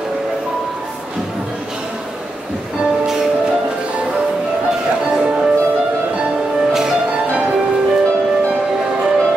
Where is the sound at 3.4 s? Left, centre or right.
Right.